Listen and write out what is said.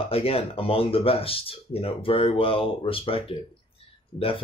Again, among the best, you know, very well respected.